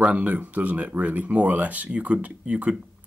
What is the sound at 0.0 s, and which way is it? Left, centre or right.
Speech, right.